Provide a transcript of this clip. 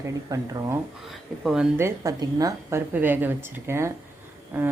Ready பண்ணுறோம். இப்போ வந்து பார்த்திங்கன்னா பருப்பு வேக வச்சுருக்கேன்.